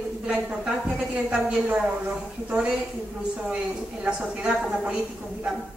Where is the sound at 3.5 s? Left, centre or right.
Centre.